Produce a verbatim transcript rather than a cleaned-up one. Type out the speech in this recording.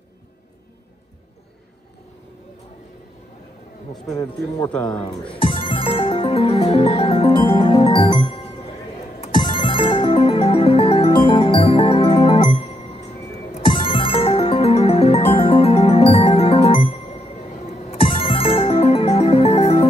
We'll spin it a few more times.